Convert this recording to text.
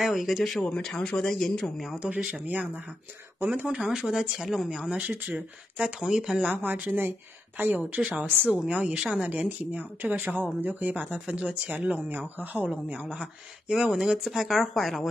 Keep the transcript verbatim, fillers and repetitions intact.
还有一个就是我们常说的引种苗都是什么样的哈？我们通常说的前垄苗呢，是指在同一盆兰花之内，它有至少四五苗以上的连体苗，这个时候我们就可以把它分作前垄苗和后垄苗了哈。因为我那个自拍杆坏了，我。